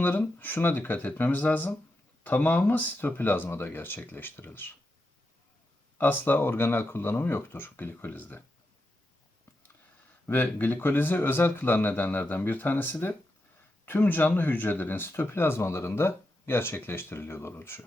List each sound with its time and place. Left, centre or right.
0.0 s speech: left
6.0 s speech: left
10.2 s speech: left